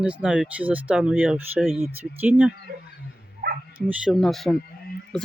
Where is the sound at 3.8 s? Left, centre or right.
Centre.